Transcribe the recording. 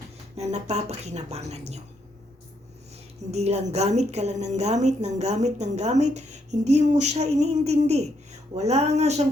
Na napapakinabangan nyo. Hindi lang gamit ka lang ng gamit, ng gamit, ng gamit, hindi mo siya iniintindi. Wala nga siyang